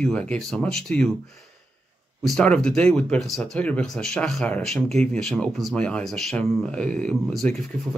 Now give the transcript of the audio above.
You, I gave so much to you. We start off the day with Berachas HaTorah, Berachas HaShachar. Hashem gave me, Hashem opens my eyes, Hashem Zekef Kifuf.